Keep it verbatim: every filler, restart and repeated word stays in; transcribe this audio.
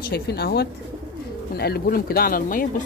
شايفين اهوت، ونقلبه لهم كده على المية. بص.